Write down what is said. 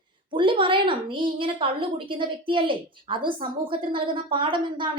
പുള്ളി പറയണം, നീ ഇങ്ങനെ കള്ളു കുടിക്കുന്ന വ്യക്തിയല്ലേ, അത് സമൂഹത്തിന് നൽകുന്ന പാഠം എന്താണ്?